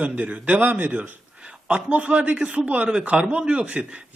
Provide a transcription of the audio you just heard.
Gönderiyor. Devam ediyoruz. Atmosferdeki su buharı ve karbondioksit.